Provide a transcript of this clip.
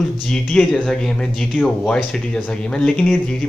GTA जैसा game है, GTA vice city जैसा गेम है, लेकिन ये GTA।